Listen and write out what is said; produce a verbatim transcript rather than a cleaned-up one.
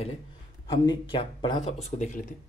पहले हमने क्या पढ़ा था उसको देख लेते हैं।